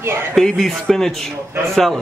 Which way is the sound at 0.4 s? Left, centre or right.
Centre.